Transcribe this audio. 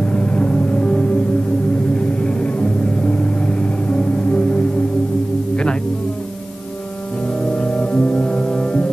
Good night.